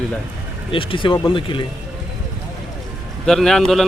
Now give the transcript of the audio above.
आहे. ST सेवा बंद केली. धरणे आंदोलन.